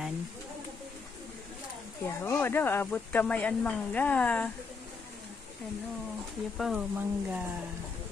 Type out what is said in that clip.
Yaho, daw, abot kamay an mangga. Ano, iya pa ho, mangga.